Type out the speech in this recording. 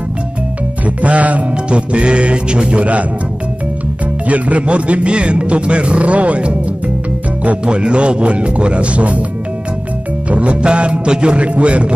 Que tanto te he hecho llorar y el remordimiento me roe como el lobo el corazón. Por lo tanto yo recuerdo.